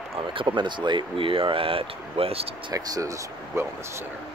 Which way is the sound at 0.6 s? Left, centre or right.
Right.